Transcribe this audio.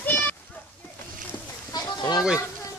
Come on, güey.